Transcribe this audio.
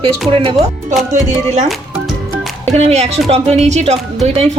Paste করে নেব। টক দই দিয়ে দিলাম। এখানে আমি 100 টক দই নিয়েছি। টক দইটা আমি